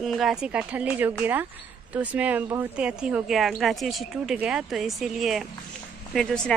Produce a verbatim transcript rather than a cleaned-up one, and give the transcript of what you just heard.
गाछी का ठल्ली जो गिरा तो उसमें बहुत ही अथी हो गया, गाछी उछी टूट गया, तो इसीलिए फिर दूसरा।